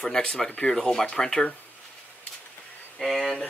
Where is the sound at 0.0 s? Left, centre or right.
Centre.